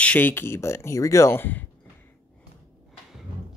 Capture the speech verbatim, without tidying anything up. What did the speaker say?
Shaky, but here we go.